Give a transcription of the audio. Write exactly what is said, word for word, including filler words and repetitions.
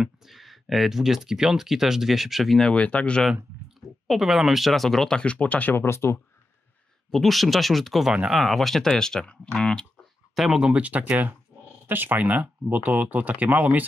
dwudziestki piątki też dwie się przewinęły, także opowiadam jeszcze raz o grotach już po czasie po prostu, po dłuższym czasie użytkowania. A, a właśnie te jeszcze. Te mogą być takie też fajne, bo to, to takie mało miejsca.